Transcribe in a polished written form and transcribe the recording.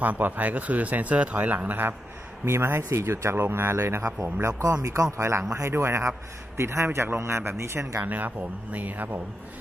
ความปลอดภัยก็คือเซ็นเซอร์ถอยหลังนะครับ มีมาให้ 4 จุดจากโรงงานเลยนะครับผม แล้วก็มีกล้องถอยหลังมาให้ด้วยนะครับ ติดให้มาจากโรงงานแบบนี้เช่นกันนะครับผม นี่ครับผม